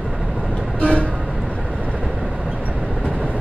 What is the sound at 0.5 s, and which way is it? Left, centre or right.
Vehicle, left.